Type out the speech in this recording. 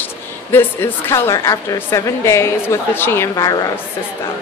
This is color after 7 days with the ChiEnviro system.